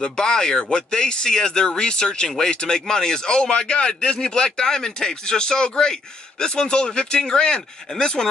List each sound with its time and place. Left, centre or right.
0.0 s speech: centre